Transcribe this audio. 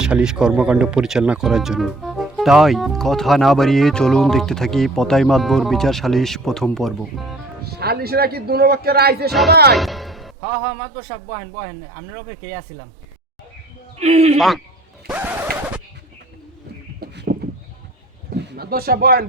সালিশ কর্মকাণ্ড পরিচালনা করার জন্য। তাই কথা না বাড়িয়ে চলুন দেখতে থাকি পতাই মাতবর বিচার সালিশ প্রথম পর্ব। সালিশরা কি দুনো পক্ষের আইছে সবাই? হ হ মাতবর সাহেব, বহেন বহেন, আপনার অপেক্ষায় আছিলাম। মাতবর সাহেব বহেন।